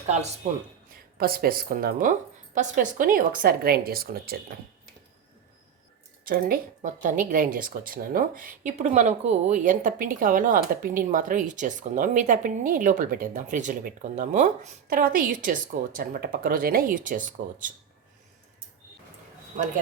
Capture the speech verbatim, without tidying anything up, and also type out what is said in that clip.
Call spoon పసుపు వేసుకుందాము. పసుపు వేసుకొని ఒకసారి గ్రైండ్ చేసుకుని వచ్చేద్దాం. చూడండి, మొత్తాన్ని గ్రైండ్ చేసుకొచ్చినాను. ఇప్పుడు మనకు ఎంత పిండి కావాలో అంత పిండిని మాత్రం యూజ్ చేసుకుందాం. మిగతా పిండిని లోపల పెట్టేద్దాం, ఫ్రిడ్జ్లో పెట్టుకుందాము. తర్వాత యూజ్ చేసుకోవచ్చు అనమాట. పక్క రోజైనా యూజ్ చేసుకోవచ్చు. మనకి.